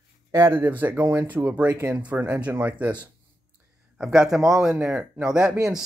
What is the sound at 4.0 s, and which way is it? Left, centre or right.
Speech, centre.